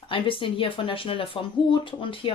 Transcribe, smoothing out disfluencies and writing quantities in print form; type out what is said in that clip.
Ein bisschen hier von der Schnelle vom Hut und hier